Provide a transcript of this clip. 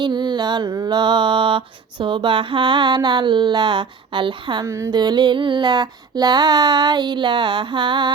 ইল্লাল্লাহ, সুবহানাল্লাহ, আলহামদুলিল্লাহ, লা ইলাহা।